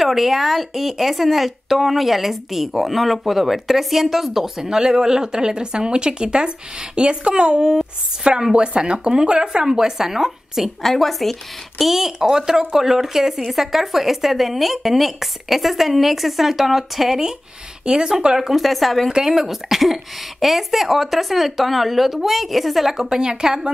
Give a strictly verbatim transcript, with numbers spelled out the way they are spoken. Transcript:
L'Oreal y es en el tono, ya les digo, no lo puedo ver, trescientos doce, no le veo las otras letras, están muy chiquitas. Y es como un frambuesa, ¿no? Como un color frambuesa, ¿no? Sí, algo así. Y otro color que decidí sacar fue este de N Y X. De N Y X. Este es de N Y X, es en el tono Teddy. Y ese es un color, como ustedes saben, que a mí me gusta. Este otro es en el tono Ludwig. Ese es de la compañía Kat Von.